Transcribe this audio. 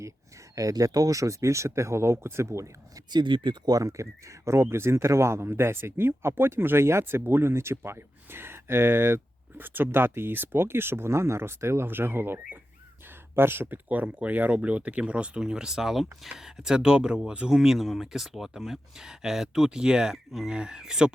Для того, щоб збільшити головку цибулі. Ці дві підкормки роблю з інтервалом 10 днів, а потім вже я цибулю не чіпаю. Щоб дати їй спокій, щоб вона наростила вже головку. Першу підкормку я роблю таким просто універсалом. Це добриво з гуміновими кислотами. Тут є все.